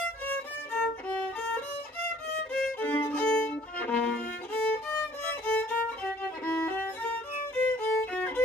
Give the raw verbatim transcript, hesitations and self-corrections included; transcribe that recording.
(no speech)